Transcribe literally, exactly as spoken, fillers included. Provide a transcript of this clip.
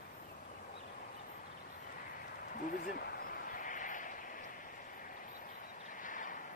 Bu bizim.